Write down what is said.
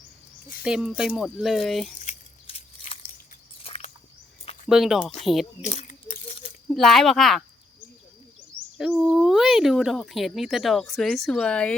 เต็มไปหมดเลย เบิ่งดอกเห็ด หลายบ่ค่ะ อุ้ยดูดอกเห็ดมีแต่ดอกสวยๆ